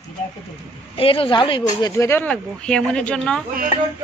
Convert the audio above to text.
এটা তো জাল হইব, ধুয়ে দেওয়ার লাগবো হিয়ামনির জন্য।